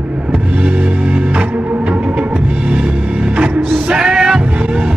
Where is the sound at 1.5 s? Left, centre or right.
Right.